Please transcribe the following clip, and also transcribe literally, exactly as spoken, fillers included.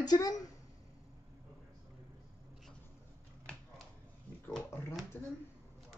Rantanen. Mikko Rantanen.